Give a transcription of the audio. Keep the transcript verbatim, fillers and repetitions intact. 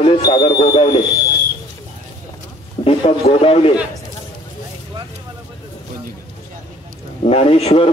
Sagar Gogawale, Deepak Gogawale, Dnyaneshwar.